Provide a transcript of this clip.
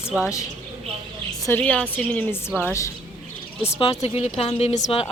Var. Sarı Yaseminimiz var. Isparta gülü pembemiz var.